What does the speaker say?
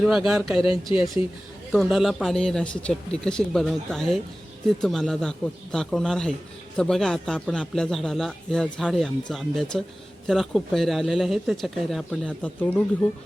हिरवागार कैऱ्यांची अशी तोंडाला पाणी येईल अशी चटणी कशी बनवत आहे ती तुम्हाला दाखवणार आहे. तर बघा, आता आपण आपल्या झाडाला, या झाड आहे आमचं आंब्याचं, त्याला खूप कैऱ्या आलेल्या आहेत. त्याच्या कैऱ्या आपण आता तोडून घेऊ.